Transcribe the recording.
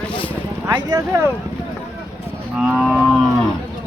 Idea আছে।